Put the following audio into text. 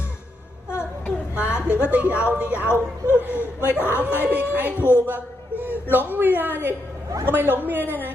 มาถึงก็ตีเอาตีเอา ไม่ถามใครผิดใครถูกอะ หลงเมียดิก็ไม่หลงเมียได้ไง